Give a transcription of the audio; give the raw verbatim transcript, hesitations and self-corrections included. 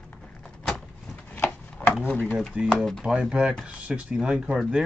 All right, we got the uh, buyback sixty-nine card there.